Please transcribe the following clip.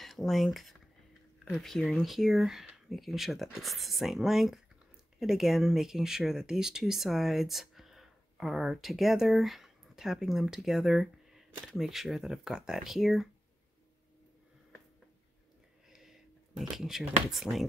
Length of hearing here, making sure that it's the same length. And again, making sure that these two sides are together, tapping them together to make sure that I've got that here. Making sure that it's laying